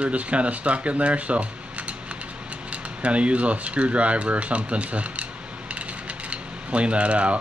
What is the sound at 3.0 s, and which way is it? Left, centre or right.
Speech, right.